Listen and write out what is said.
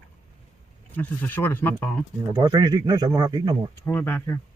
This is the shortest mukbang. If I finish eating this, I won't have to eat no more. Hold it back here.